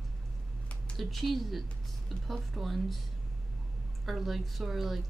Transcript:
The Cheez-Its, the puffed ones, are like sort of like